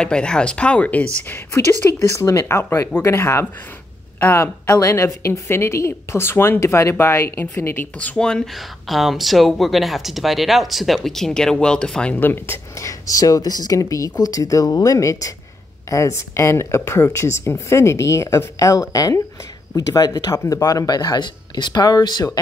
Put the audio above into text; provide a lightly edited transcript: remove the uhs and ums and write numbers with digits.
By the highest power is, if we just take this limit outright, we're going to have ln of infinity plus 1 divided by infinity plus 1. So we're going to have to divide it out so that we can get a well-defined limit. So this is going to be equal to the limit as n approaches infinity of ln. We divide the top and the bottom by the highest power, so